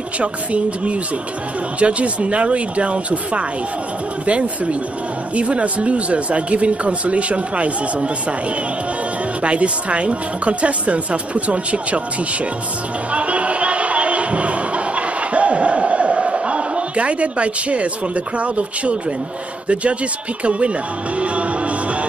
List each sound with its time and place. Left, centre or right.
0.2 s speech: right
13.1 s a sound: right
19.7 s speech: right
21.2 s music: right